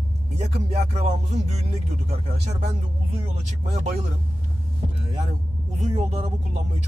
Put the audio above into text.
Yakın bir akrabamızın düğününe gidiyorduk arkadaşlar. Ben de uzun yola çıkmaya bayılırım. Yani uzun yolda araba kullanmayı çok